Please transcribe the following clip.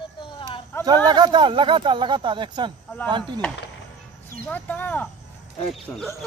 चल, लगातार, लगातार, लगातार, एक्शन, कंटिन्यू। सुना था। एक्शन।